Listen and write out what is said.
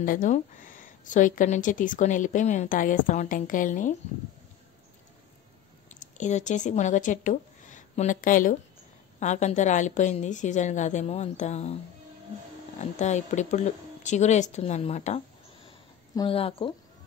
ఉండదు. సో ఇక్కడ నుంచే తీసుకొని వెళ్ళిపోయి మేము తాగేస్తాము టెంకాయల్ని. ఇది వచ్చేసి మునగ చెట్టు, మునక్కాయలు. ఆకంతా రాలిపోయింది, సీజన్ కాదేమో, అంతా ఇప్పుడిప్పుడు చిగురు వేస్తుంది అనమాట మునగాకు.